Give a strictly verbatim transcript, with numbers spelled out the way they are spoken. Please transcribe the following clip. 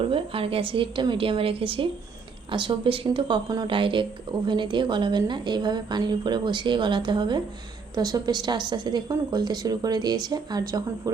আর গ্যাসের হিটটা মিডিয়ামে রেখেছি। আর সোপ বেস কিন্তু কখনও ডাইরেক্ট ওভেনে দিয়ে গলাবেন না, এইভাবে পানির উপরে বসিয়ে গলাতে হবে। তো সোপ বেসটা আস্তে আস্তে দেখুন গলতে শুরু করে দিয়েছে। আর যখন পুরো